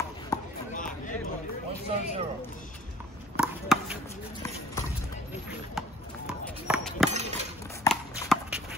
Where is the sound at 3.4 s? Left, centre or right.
Centre.